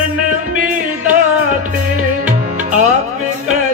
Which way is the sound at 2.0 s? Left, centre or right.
Right.